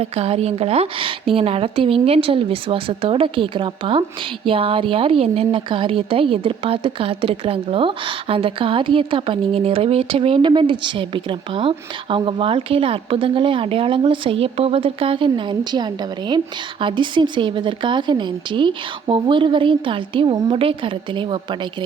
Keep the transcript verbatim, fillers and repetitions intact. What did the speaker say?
காரியங்களை நீங்கள் நடத்துவீங்கன்னு சொல்லி விசுவாசத்தோடு கேட்குறோம்ப்பா. யார் யார் என்னென்ன காரியத்தை எதிர்பார்த்து காத்திருக்கிறாங்களோ அந்த காரியத்தை அப்பா நீங்கள் நிறைவேற்ற வேண்டும் என்று ஜெபிக்கிறோம்ப்பா. அவங்க வாழ்க்கையில் அற்புதங்களையும் அடையாளங்களும் செய்ய போவதற்காக நன்றி ஆண்டவரே. அதிசயம் செய்வதற்காக நன்றி. ஒவ்வொருவரையும் தாழ்த்தி உம்முடைய கரத்திலே ஒப்படைக்கிறேன்.